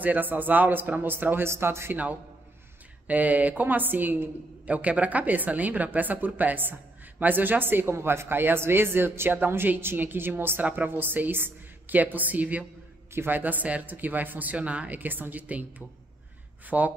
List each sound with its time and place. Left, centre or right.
0.0 s a woman's voice: right
1.5 s speech: right
3.1 s a woman's voice: right
7.9 s a woman's voice: right
13.1 s a woman's voice: right
15.0 s a woman's voice: right
16.6 s a woman's voice: right